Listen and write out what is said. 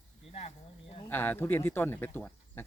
ทุเรียนที่ต้นเนี่ยไปตรวจนะ